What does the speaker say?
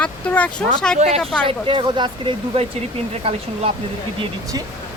মাত্র 160 টাকা পার গজ। 160 টাকা গজ। আজকের এই দুবাই চেরি প্রিন্টের কালেকশনগুলো আপনাদেরকে দিয়ে দিচ্ছি।